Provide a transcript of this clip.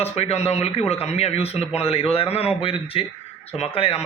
போயிட்டு வந்தவங்களுக்கு இவ்வளோ கம்மியாக வியூஸ் வந்து போனதில்லை. 20,000 தான் நம்ம போயிருந்துச்சு. ஸோ மக்களை நம்ம.